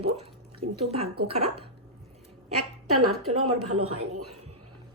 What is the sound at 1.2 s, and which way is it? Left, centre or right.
Speech, centre.